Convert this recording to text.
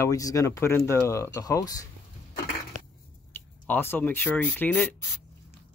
Now we're just gonna put in the hose. Also make sure you clean it.